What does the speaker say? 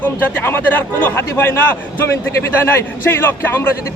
যাতে আমাদের আর কোনো হাদি ভাই না জমিন থেকে বিদায় নেয়, সেই লক্ষ্যে আমরা যদি।